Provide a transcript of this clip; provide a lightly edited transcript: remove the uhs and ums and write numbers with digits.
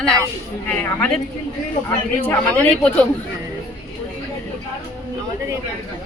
না, হ্যাঁ, আমাদের, আমি বলছি আমাদের এই প্রথম। আমাদের এই।